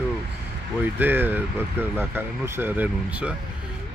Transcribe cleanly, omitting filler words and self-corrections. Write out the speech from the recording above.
O idee la care nu se renunță.